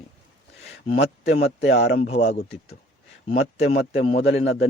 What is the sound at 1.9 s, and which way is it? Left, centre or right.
A man's voice, left.